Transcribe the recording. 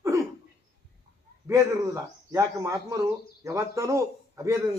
ಭೇದ ಇರುವುದಿಲ್ಲ. ಯಾಕೆ ಮಹಾತ್ಮರು ಯಾವತ್ತಲೂ ಅಭೇದದಿಂದ.